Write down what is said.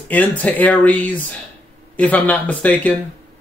Into Aries, if I'm not mistaken.